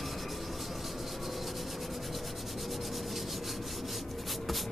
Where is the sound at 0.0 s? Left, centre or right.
Centre.